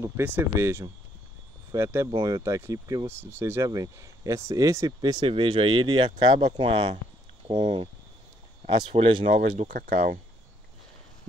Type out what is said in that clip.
Do percevejo. Foi até bom eu estar aqui porque vocês já veem. Esse percevejo aí, ele acaba com as folhas novas do cacau.